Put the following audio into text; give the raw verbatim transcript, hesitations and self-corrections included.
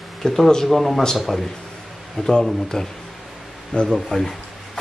Και τώρα ζυγώνω μέσα πάλι, με το άλλο μοτέρ. Εδώ πάλι.